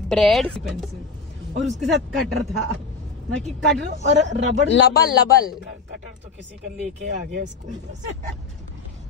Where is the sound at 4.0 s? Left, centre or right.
Right.